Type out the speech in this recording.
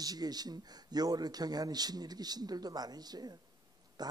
지식의 신, 여호와를 경외하는 신, 이렇게 신들도 많이 있어요.